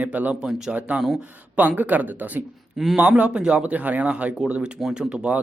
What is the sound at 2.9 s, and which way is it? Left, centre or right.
Speech, right.